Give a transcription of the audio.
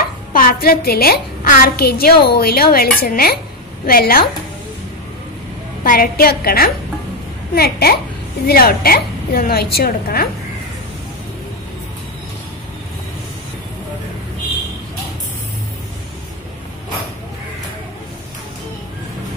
പാത്രത്തിൽ RKG ഓയിലോ വെളിച്ചെണ്ണ വെള്ളം പരട്ടി വെക്കണം. എന്നിട്ട് ഇതിലോട്ട് ഇതൊന്ന് ഒഴിച്ചു കൊടുക്കണം.